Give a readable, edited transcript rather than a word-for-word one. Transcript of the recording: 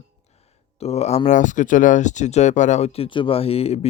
তো আমরা আজকে চলে আসছি জয়পাড়া ঐতিহ্যবাহী।